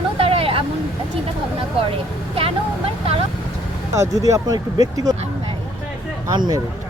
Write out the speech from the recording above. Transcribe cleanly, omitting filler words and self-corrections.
তারা এমন চিন্তা ভাবনা করে কেন, মানে তারা যদি আপনার একটু ব্যক্তিগত। আনম্যারিড। আনমেরিড।